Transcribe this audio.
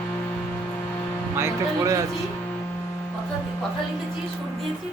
মাইকটা পড়ে আছে। কথা লিখেছি, সুর দিয়েছি।